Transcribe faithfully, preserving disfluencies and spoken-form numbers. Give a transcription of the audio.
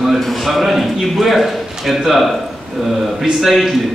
Законодательного собрания, и б, это э, представители.